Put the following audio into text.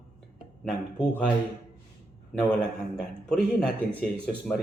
ng buhay na walang hanggan. Purihin natin si Jesus Maria.